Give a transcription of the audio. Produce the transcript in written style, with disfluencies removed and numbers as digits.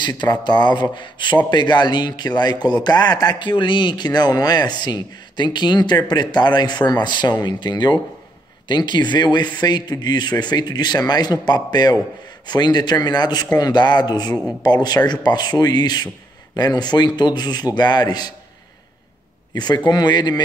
Se tratava, só pegar link lá e colocar, ah, tá aqui o link. Não, não é assim. Tem que interpretar a informação, entendeu? Tem que ver o efeito disso. O efeito disso é mais no papel. Foi em determinados condados, o Paulo Sérgio passou isso, né? Não foi em todos os lugares. E foi como ele